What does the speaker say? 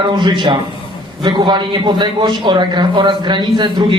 Życia. Wykuwali niepodległość oraz granice II.